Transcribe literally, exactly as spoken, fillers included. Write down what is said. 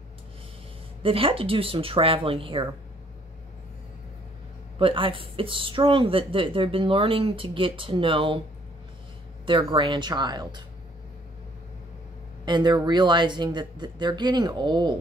They've had to do some traveling here. But I've, it's strong that they've been learning to get to know their grandchild. And they're realizing that they're getting old.